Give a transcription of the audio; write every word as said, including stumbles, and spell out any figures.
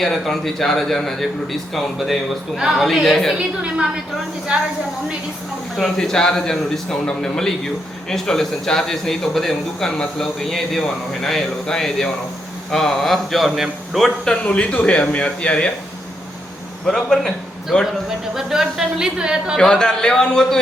અત્યારે ત્રણ થી ચાર હજારના જેટલું ડિસ્કાઉન્ટ બધા વસ્તુમાં મળી જાય છે. લીધું ને એમાં અમે ત્રણ થી ચાર હજાર અમને ડિસ્કાઉન્ટ. ત્રણ થી ચાર હજારનું ડિસ્કાઉન્ટ અમને મળી ગયું. ઇન્સ્ટોલેશન ચાર્જેસ ને એ તો બધે હું દુકાનમાં જ લઉં તો અહીંયા દેવાનો છે ને અહીંયા લઉં તો અહીંયા દેવાનો. હા હા, જો ને દોઢ ટનનું લીધું છે અમે અત્યારે, બરોબર ને? દોઢ બરોબર, દોઢ ટન લીધું એ તો. કે વધારે લેવાનું હતું.